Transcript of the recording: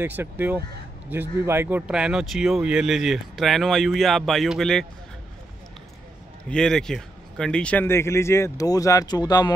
देख सकते हो, जिस भी भाई को ट्रेनो चाहिए हो ये लीजिए, ट्रेनो आई हुई है आप भाइयों के लिए। ये देखिए कंडीशन देख लीजिए, 2014।